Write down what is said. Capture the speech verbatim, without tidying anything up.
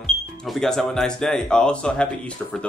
Hope you guys have a nice day. Also, happy Easter for those.